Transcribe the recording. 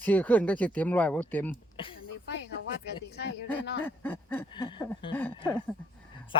4 คืนจักสิเต็ม 100 บ่เต็ม อันนี้ไฟเข้าวัดก็สิไคอยู่เด้เนาะ